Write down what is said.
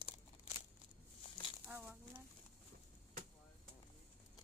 Ah, wag na.